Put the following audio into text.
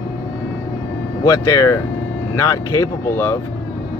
what they're not capable of.